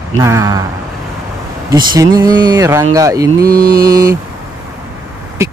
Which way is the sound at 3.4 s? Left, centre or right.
Right.